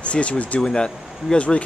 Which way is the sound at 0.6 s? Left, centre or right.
Centre.